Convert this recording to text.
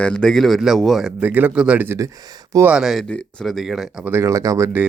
എന്തെങ്കിലും ഒരു ലവോ എന്തെങ്കിലുമൊക്കെ ഒന്ന് അടിച്ചിട്ട് പോകാനായിട്ട് ശ്രദ്ധിക്കണേ. അപ്പോൾ നിങ്ങളുടെ കമൻറ്റ്.